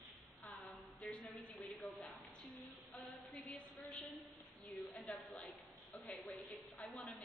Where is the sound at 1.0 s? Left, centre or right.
Centre.